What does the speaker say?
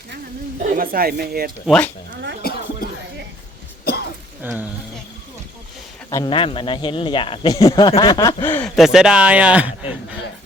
เอามาใส่แม่เฮ็ด โอ้ย เออ อันน้ำอันนั้นเห็นแล้วอยาก แต่เสียดายอะ